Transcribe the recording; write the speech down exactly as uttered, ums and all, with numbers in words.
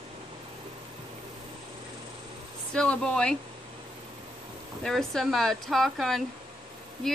Still a boy. There was some uh, talk on